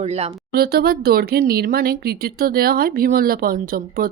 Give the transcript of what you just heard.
করলাম। দৌলতাবাদ দুর্গের নির্মাণে কৃতিত্ব দেওয়া হয় বিমলা পঞ্চম।